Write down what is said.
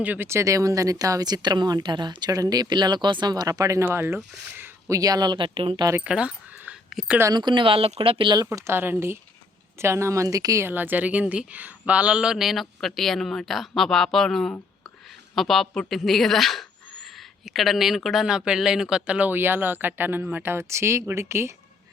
చూపించేది ఏముందని విచిత్రము అంటారా? చూడండి, పిల్లల కోసం వరపడిన వాళ్ళు ఉయ్యాలలు కట్టి ఉంటారు ఇక్కడ. ఇక్కడ అనుకునే వాళ్ళకు కూడా పిల్లలు పుడతారండి. చాలా మందికి అలా జరిగింది. వాళ్ళల్లో నేను ఒక్కటి అనమాట. మా పాప పుట్టింది కదా ఇక్కడ. నేను కూడా నా పెళ్ళైన కొత్తలో ఉయ్యాల కట్టానమాట వచ్చి గుడికి.